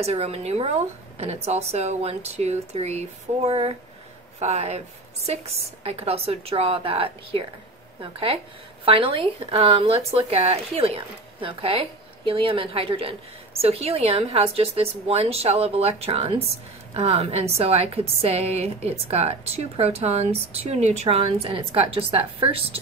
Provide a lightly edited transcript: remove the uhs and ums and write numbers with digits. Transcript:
As a Roman numeral, and it's also 1, 2, 3, 4, 5, 6. I could also draw that here, okay? Finally, let's look at helium, okay? Helium and hydrogen. So helium has just this one shell of electrons, and so I could say it's got 2 protons, 2 neutrons, and it's got just that first